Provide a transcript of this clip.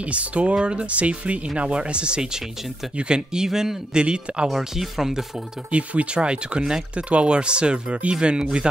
is stored safely in our SSH agent. You can even delete our key from the folder. If we try to connect to our server even without